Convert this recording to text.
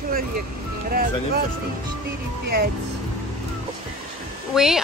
Человек. Раз, два, три, четыре, пять. We